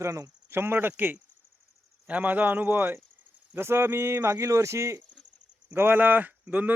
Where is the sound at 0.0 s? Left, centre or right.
Right.